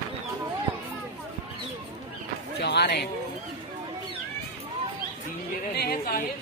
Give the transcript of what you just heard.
चार हैं। 3 2 1।